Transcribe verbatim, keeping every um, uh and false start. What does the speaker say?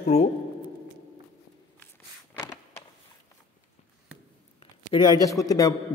Screw. এটা adjust করতে।